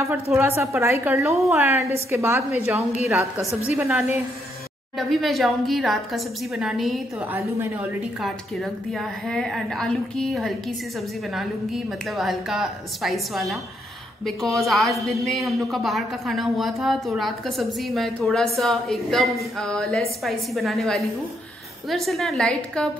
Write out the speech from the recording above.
फटाफट थोड़ा सा पढ़ाई कर लो एंड इसके बाद मैं जाऊंगी रात का सब्ज़ी बनाने। अभी मैं जाऊंगी रात का सब्ज़ी बनाने। तो आलू मैंने ऑलरेडी काट के रख दिया है एंड आलू की हल्की सी सब्ज़ी बना लूँगी, मतलब हल्का स्पाइस वाला, because आज दिन में हम लोग का बाहर का खाना हुआ था, तो रात का सब्ज़ी मैं थोड़ा सा एकदम लेस स्पाइसी बनाने वाली हूँ। उधर से ना लाइट का।